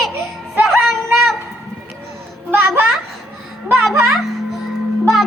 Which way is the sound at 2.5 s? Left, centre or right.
Right.